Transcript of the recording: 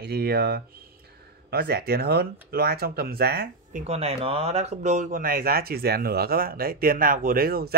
Thì nó rẻ tiền hơn, loa trong tầm giá. Nhưng con này nó đắt gấp đôi, con này giá chỉ rẻ nửa các bạn. Đấy, tiền nào của đấy rồi.